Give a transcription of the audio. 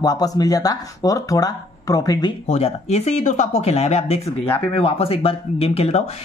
वापस मिल जाता और थोड़ा प्रॉफिट भी हो जाता। ऐसे ही दोस्तों आपको खेलना है। अभी आप देख सकते हो यहाँ पे मैं वापस एक बार गेम खेल लेता हूँ।